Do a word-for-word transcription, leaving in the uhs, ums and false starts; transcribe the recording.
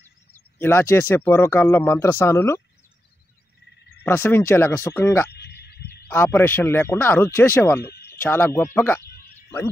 ఇలా చేసే పూర్వకాలంలో మంత్రసానులు ప్రసవించేలాగా సుఖంగా ఆపరేషన్ లేకుండా ఆ రోజు చేసేవాళ్ళు చాలా గొప్పగా. మంచి.